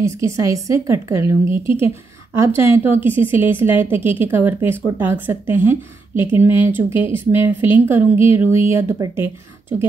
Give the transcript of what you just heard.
इसकी साइज़ से कट कर लूँगी, ठीक है। आप चाहें तो किसी सिलाई सिलाई तकिए के कवर पे इसको टाँक सकते हैं, लेकिन मैं चूँकि इसमें फिलिंग करूँगी रुई या दुपट्टे, चूँकि।